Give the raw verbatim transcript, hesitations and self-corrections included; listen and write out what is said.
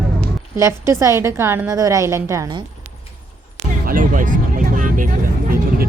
Left side കാണുന്നത് ഒരു ഐലൻഡാണ്. Hello guys, നമ്മളിപ്പോൾ ബേപ്പൂരാണ്. ബേപ്പൂർ.